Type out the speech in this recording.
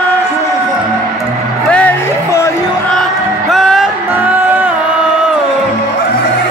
Waiting for you, come on.